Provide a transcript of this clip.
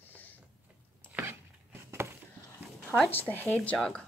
Hodge the Hedgehog.